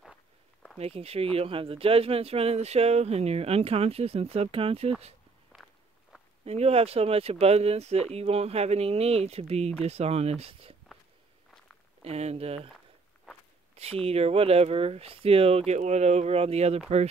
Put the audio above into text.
Making sure you don't have the judgments running the show and your unconscious and subconscious. And you'll have so much abundance that you won't have any need to be dishonest and cheat or whatever, steal, get one over on the other person.